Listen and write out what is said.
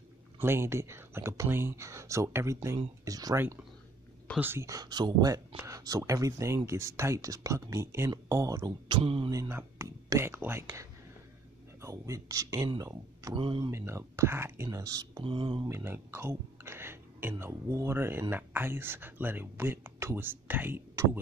Land it like a plane, so everything is right. Pussy so wet, so everything gets tight. Just plug me in auto tune and I be back like a witch in a broom, in a pot, in a spoon, in a coke, in the water, in the ice. Let it whip to its tight, to